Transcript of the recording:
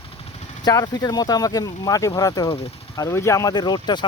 4 ফিটের মতো আমাকে মাটি ভরাতে হবে। আর ওই যে আমাদের রোডটা।